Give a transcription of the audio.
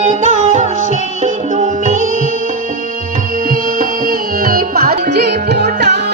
দাও সেই তুমি। যে ফোটা।